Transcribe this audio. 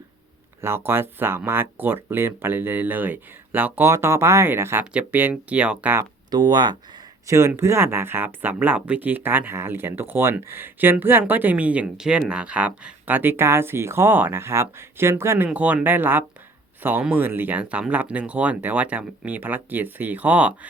เราก็สามารถกดเล่นไปเลยเลย แล้วก็ต่อไปนะครับจะเป็นเกี่ยวกับตัวเชิญเพื่อนนะครับสำหรับวิธีการหาเหรียญทุกคน เชิญเพื่อนก็จะมีอย่างเช่นนะครับ กติกา 4 ข้อนะครับ เชิญเพื่อน 1 คนได้รับ 20,000 เหรียญสำหรับ 1 คน แต่ว่าจะมีภารกิจ 4 ข้อ